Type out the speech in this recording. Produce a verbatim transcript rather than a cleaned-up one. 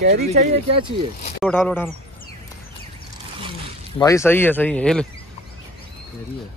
Carry चाहिए, क्या चाहिए? उठा लो उठा लो भाई, सही है सही है, ये ले। कैरी है।